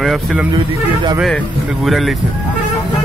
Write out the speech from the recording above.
আমি ভাবছিলাম যে ওই দিক দিয়ে যাবে, কিন্তু ঘুরে লেছে।